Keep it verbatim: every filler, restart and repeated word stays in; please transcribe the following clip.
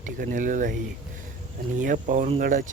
ठिकाणी आलेलो आहे आणि या पावनगडाच्या.